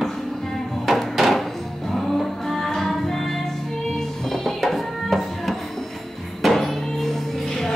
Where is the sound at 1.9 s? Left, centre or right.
Centre.